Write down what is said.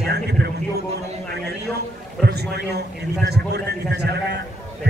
Antes, pero contigo con un añadido, próximo año en distancia corta, en distancia larga.